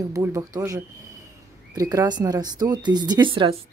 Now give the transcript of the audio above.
Бульбах тоже прекрасно растут и здесь растут.